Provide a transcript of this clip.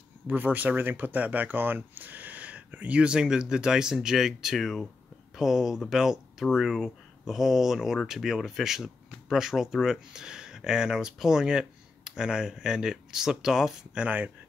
Reverse everything, put that back on. Using the Dyson jig to pull the belt through the hole in order to be able to fish the brushroll through it. And I was pulling it, and it slipped off, and I